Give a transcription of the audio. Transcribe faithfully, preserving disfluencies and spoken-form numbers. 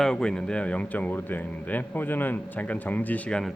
하고 있는데요. 영 점 오로 되어 있는데 pause는 잠깐 정지 시간을.